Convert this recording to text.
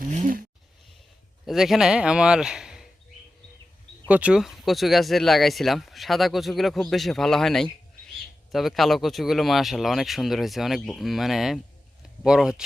যেখানে আমার কচু গাছের লাগাইছিলাম, সাদা কচুগুলো খুব বেশি ভালো হয় নাই, তবে কালো কচুগুলো মাশাআল্লাহ অনেক সুন্দর হয়েছে, অনেক মানে বড় হচ্ছে।